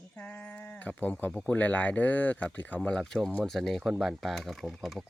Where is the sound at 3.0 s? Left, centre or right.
Centre.